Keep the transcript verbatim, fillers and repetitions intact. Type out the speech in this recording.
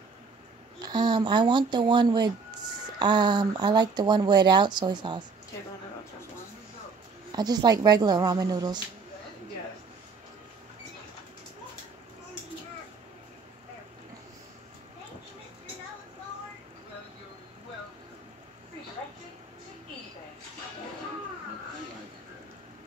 Um, I want the one with, um, I like the one without soy sauce. Okay, then I got this one. I just like regular ramen noodles. Yeah. Thank you, Mister Noseblower. Well, you're welcome. Redirected to eBay.